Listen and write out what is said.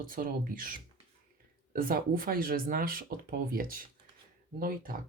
Co robisz. Zaufaj, że znasz odpowiedź. No i tak.